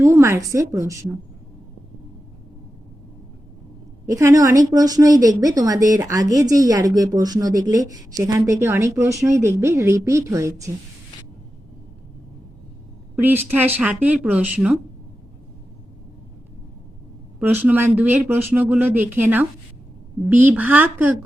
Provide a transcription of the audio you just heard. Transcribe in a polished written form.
2 মার্কসের প্রশ্ন। এখানে অনেক প্রশ্নই দেখবে, তোমাদের আগে যে ইয়ারগে প্রশ্ন দেখলে সেখান থেকে অনেক প্রশ্নই দেখবে রিপিট হয়েছে। পৃষ্ঠা 7-এর প্রশ্ন, প্রশ্নমান 2-এর প্রশ্নগুলো দেখে নাও। বিভাগ।